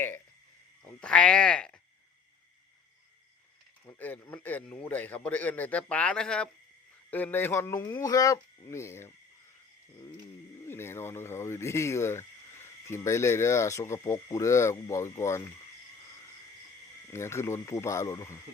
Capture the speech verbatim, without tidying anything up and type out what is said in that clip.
ของแท้ มันเอิ้นมันเอิ้นหนูได้ครับบ่ได้เอิ้นได้แต่ปลานะครับ เอิ้นในฮอนหนูครับ นี่ครับ อื้อแน่นอนของเขาอยู่ดีเลย ทีมไปเลยเด้อสกปรกกูเด้อกูบอกไว้ก่อน เนี่ยคือหล้นปูปลาหล้น